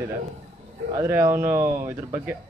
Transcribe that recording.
ಇದೆ. ಆದರೆ ಅವನು ಇದ್ರ ಬಗ್ಗೆ.